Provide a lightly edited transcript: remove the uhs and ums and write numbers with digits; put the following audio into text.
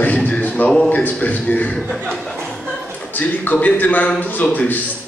Idziesz na łokieć pewnie. Czyli kobiety mają dużo tych.